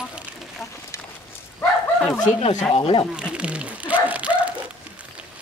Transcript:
มันชิกแล้วสองแล้ว